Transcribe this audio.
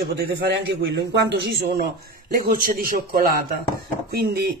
Potete fare anche quello, in quanto ci sono le gocce di cioccolata, quindi.